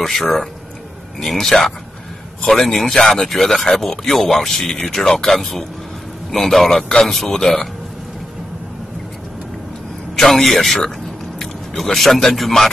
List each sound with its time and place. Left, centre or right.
0.0 s speech: centre
10.1 s a man's voice: centre